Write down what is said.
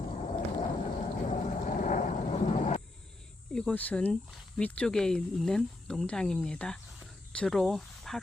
이곳은 위쪽에 있는 농장입니다. 주로